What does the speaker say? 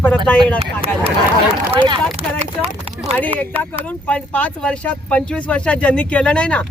परत नाही येणार सांगायला. एकदाच करायचं आणि एकदा करून 5 वर्षात, 25 वर्षात ज्यांनी केलं नाही ना.